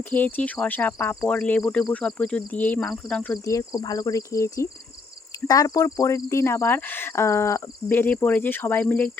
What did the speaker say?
খেয়েছি, শসা, পাঁপড়, লেবু টেবু সব কিছু দিয়েই, মাংস টাংস দিয়ে খুব ভালো করে খেয়েছি। তারপর পরের দিন আবার বেরিয়ে পড়েছি সবাই মিলে।